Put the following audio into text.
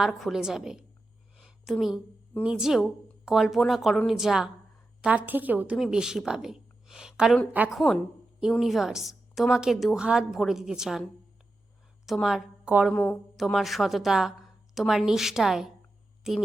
খুলে যাবে। তুমি নিজেও কল্পনা করনি যা, তার থেকেও তুমি বেশি পাবে। কারণ এখন ইউনিভার্স তোমাকে দুহাত ভরে দিতে চান। তোমার কর্ম, তোমার সততা, তোমার নিষ্ঠায় তিনি।